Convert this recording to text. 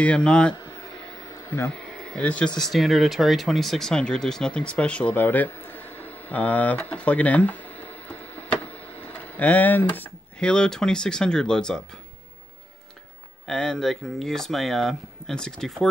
I'm not, you know, it is just a standard Atari 2600. There's nothing special about it. Plug it in. And Halo 2600 loads up. And I can use my N64